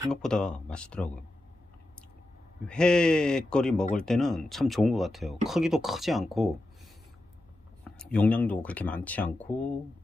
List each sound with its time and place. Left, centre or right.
0.1 s speech: centre
2.7 s speech: centre
8.0 s speech: centre